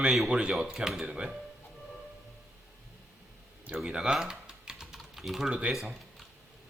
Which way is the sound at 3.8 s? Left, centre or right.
Centre.